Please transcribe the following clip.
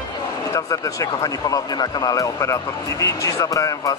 Witam serdecznie, kochani, ponownie na kanale Operator TV. Dziś zabrałem Was